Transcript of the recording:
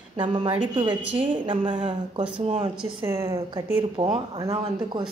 நம்ம மடிப்பு வச்சு நம்ம கொசுவம் வச்சு கட்டியிருப்போம். ஆனால் வந்து.